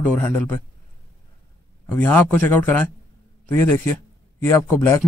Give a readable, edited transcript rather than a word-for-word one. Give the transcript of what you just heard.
Door handle पे। अब यहाँ आपको चेकआउट कराएं तो ये देखिए, ये आपको ब्लैक।